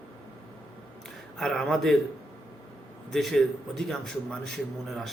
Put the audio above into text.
আর আমাদের দেশের অধিকাংশ মানুষের মনের আশা।